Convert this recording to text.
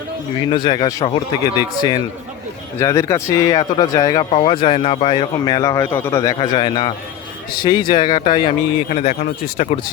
বিভিন্ন জায়গা শহর থেকে দেখছেন, যাদের কাছে এতটা জায়গা পাওয়া যায় না বা এরকম মেলা হয়তো অতটা দেখা যায় না, সেই জায়গাটাই আমি এখানে দেখানোর চেষ্টা করছি।